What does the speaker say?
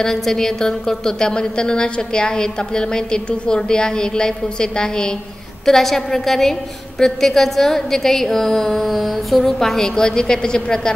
तणांचं नियंत्रण करतो. त्यामध्ये तणनाशके आहेत, आपल्याला माहिती आहे 2,4-D आहे, ग्लायफोसेट आहे. तर अशा प्रकारे प्रत्येकाचं जे काही स्वरूप आहे किंवा जे काही त्याचे प्रकार.